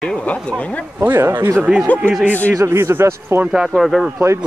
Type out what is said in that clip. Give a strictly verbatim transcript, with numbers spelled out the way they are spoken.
Too, huh? The winger? Oh yeah, he's a he's he's he's he's, a, he's the best form tackler I've ever played with.